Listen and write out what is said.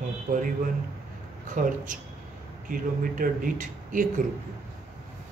પરિવહન ખર્ચ કિલોમીટર દીઠ 1 રૂપિયો.